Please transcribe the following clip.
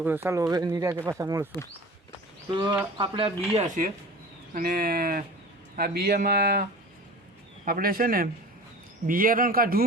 ચાલો, હવે નિરાતે પાછા મળશું. તો આપણે આ બિયા છે અને આ બિયામાં આપણે છે ને બિયારણ કાઢવું.